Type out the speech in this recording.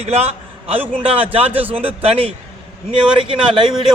அதுக்கு உண்டான சார்ஜஸ் வந்து தனி. இன்னைய வரைக்கும் நான் லைவ் வீடியோ.